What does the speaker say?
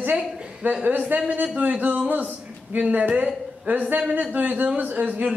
Ve özlemini duyduğumuz günleri, özlemini duyduğumuz özgürlüğü.